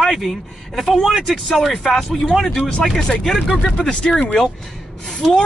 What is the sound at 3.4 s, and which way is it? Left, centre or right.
Speech, left.